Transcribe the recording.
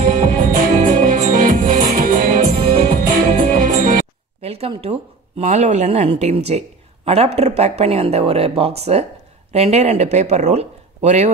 Welcome to Malolan and team J. Adapter pack பண்ணி வந்த ஒரு பாக்ஸு, ரெண்டே ரெண்டு பேப்பர் ரோல், ஒரே.